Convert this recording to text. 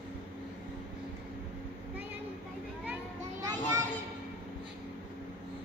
Dai, Ali, dai, dai, dai. Dai, Ali.